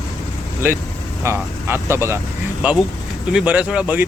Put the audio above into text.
लय. हां, आत्ता बघा बाबू, तुम्ही बऱ्याच वेळा बघितलं.